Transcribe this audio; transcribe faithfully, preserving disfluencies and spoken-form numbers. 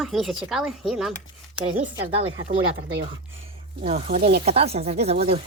Місяць чекали, і нам через місяць аж дали акумулятор до його. Ну, Вадим як катався, завжди заводив.